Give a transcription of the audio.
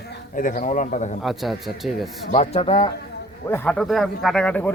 এই দেখেন ওলানটা দেখেন। আচ্ছা আচ্ছা, ঠিক আছে। বাচ্চাটা ওই হাঁটাতে আর কি কাটাকাটি করে।